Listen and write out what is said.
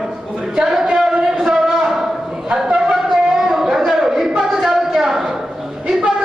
Chalukya 18,000, 19 Gangru, 20 Chalukya, 20.